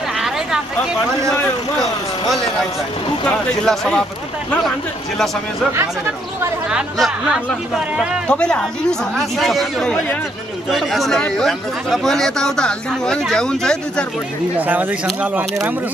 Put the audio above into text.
जिल्ला सभापति, जिल्ला संयोजक। तपाईँले हालिदिनुहोस्, हामी तपाईँले यताउता हालिदिनु भयो भने झ्याउ हुन्छ है दुई चार भोट। सामाजिक सञ्जाल उहाँले राम्रो।